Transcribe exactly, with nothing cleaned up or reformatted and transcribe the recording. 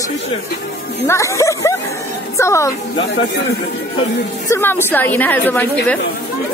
Tamam. Tırmanmışlar yine her zaman gibi.